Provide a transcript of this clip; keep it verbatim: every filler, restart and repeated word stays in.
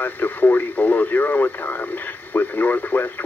To forty below zero at times, with northwest.